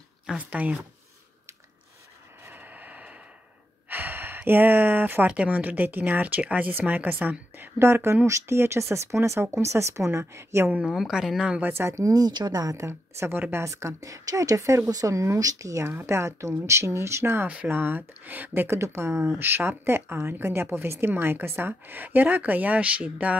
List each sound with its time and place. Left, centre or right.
0.4 s speech: right
2.5 s a sound: right
3.9 s speech: right
10.9 s speech: centre
11.9 s speech: right
12.7 s speech: right; by 23.3 s centre